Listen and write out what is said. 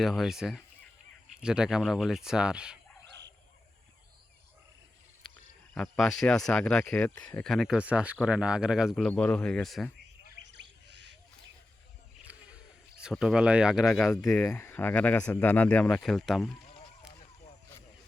হয়েছে, যেটাকে আমরা বলি চার। আর পাশে আছে আগ্রা ক্ষেত, এখানে কেউ চাষ করে না, আগ্রা গাছগুলো বড় হয়ে গেছে। ছোটবেলায় আগ্রা গাছ দিয়ে, আগ্রা গাছের দানা দিয়ে আমরা খেলতাম।